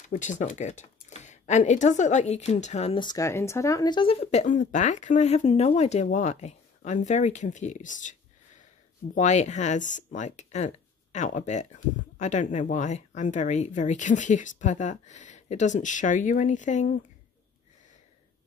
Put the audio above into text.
Which is not good. And it does look like you can turn the skirt inside out, and it does have a bit on the back, and I have no idea why. I'm very confused why it has like an outer bit. I don't know why. I'm very, very confused by that. It doesn't show you anything.